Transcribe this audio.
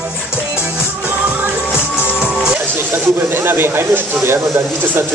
Also ich versuche in NRW heimisch zu werden und dann liegt es natürlich.